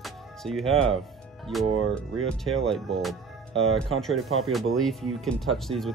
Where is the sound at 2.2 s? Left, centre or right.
Centre.